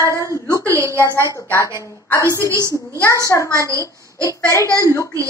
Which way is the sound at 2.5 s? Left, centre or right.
Right.